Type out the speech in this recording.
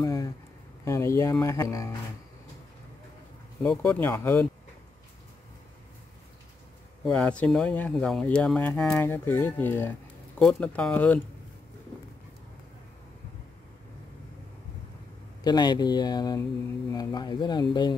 Hay là Yamaha là lỗ cốt nhỏ hơn. Và xin lỗi nhé, dòng Yamaha các thứ thì cốt nó to hơn. Cái này thì loại rất là đây.